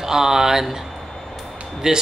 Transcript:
On this